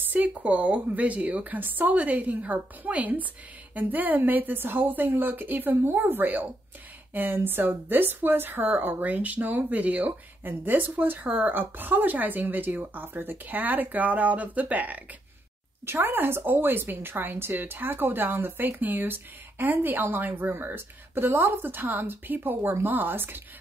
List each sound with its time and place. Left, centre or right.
0.1 s a woman's voice: right
15.8 s a woman's voice: right